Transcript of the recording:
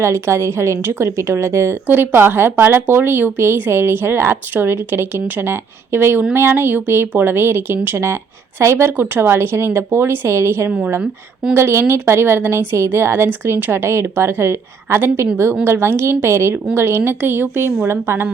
அளிக்காதீர்கள் என்று குறிப்பிட்டுள்ளது. குறிப்பாக பல போலி யூபிஐ செயலிகள் ஆப் ஸ்டோரில் கிடைக்கின்றன. இவை உண்மையான யூபிஐ போலவே இருக்கின்றன. சைபர் குற்றவாளிகள் இந்த போலி செயலிகள் மூலம் உங்கள் எண்ணில் பரிவர்த்தனை செய்து அதன் ஸ்கிரீன்ஷாட்டை எடுப்பார்கள். அதன் பின்பு உங்கள் வங்கியின் பெயரில் உங்கள் எண்ணுக்கு யூபிஐ மூலம் பணம்.